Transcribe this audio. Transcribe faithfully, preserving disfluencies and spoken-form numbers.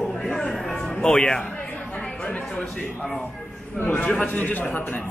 Oh yeah. これめっちゃ美味しい。あのもうじゅうはちにちしか経ってない。